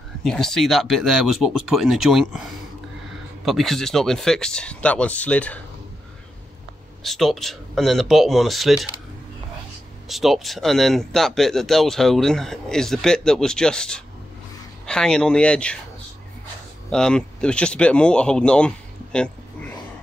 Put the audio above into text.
You can see that bit there was what was put in the joint, but because it's not been fixed, that one slid, stopped, and then the bottom one slid, stopped, and then that bit that Del's holding is the bit that was just hanging on the edge. There was just a bit of mortar holding it on. Yeah.